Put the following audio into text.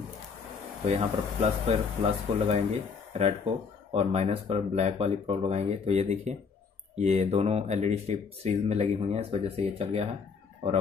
तो यहाँ पर प्लस पर प्लस को लगाएंगे रेड को, और माइनस पर ब्लैक वाली प्रोब लगाएंगे। तो ये देखिए ये दोनों LED strip series में लगी हुई हैं, इस वजह से ये चल गया है। और